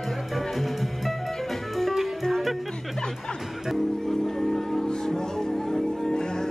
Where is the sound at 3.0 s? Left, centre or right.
Left.